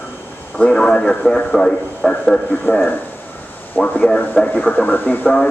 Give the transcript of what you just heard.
Clean around your campsite as best you can. Once again, thank you for coming to Seaside.